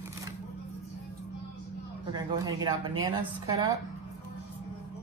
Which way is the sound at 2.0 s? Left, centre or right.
Centre.